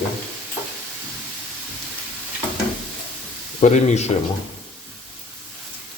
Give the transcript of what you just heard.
Перемішуємо.